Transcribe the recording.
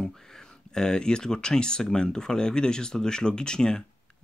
Jest tylko część segmentów, ale jak widać, jest to dość logicznie.